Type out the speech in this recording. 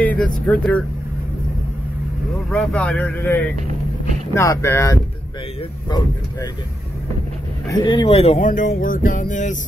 Hey, this is Kurt there. A little rough out here today. Not bad. This boat can take it. Anyway, the horn don't work on this.